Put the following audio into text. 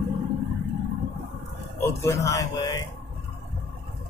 Old Glenn Highway.